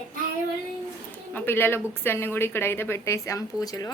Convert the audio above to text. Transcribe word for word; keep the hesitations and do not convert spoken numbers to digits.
మా పిల్లల బుక్స్ అన్నీ కూడా ఇక్కడైతే పెట్టేసాము పూజలో.